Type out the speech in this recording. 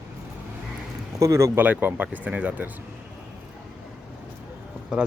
খুবই রোগবালাই কম পাকিস্তানি জাতের। আপনারা।